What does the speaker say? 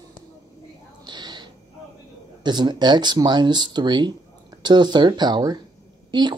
It's an x minus 3 to the third power equals.